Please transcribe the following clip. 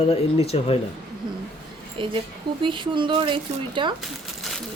এর নিচে হয় না। এই যে খুবই সুন্দর এই চুড়িটা।